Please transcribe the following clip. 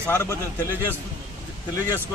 సానుభూతిని తెలియజేసుకుంటూ.